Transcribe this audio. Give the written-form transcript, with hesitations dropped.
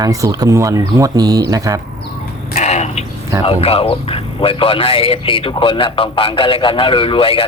างสูตรคำนวณงวดนี้นะครับ ครับผม เอาก็อวยพรให้ FC ทุกคนนะปังๆกันแล้วกันนะรวยๆกัน